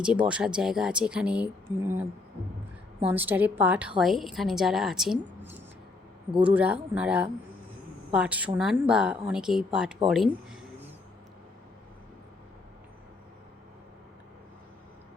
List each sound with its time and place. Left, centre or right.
0.0 s speech: centre
3.1 s speech: centre
6.4 s speech: centre